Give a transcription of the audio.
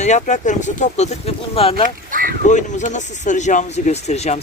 Yapraklarımızı topladık ve bunlarla boynumuza nasıl saracağımızı göstereceğim.